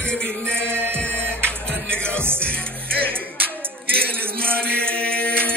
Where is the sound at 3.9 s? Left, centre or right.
Right.